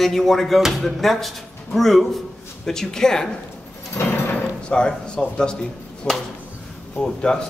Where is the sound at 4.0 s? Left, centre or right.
Left.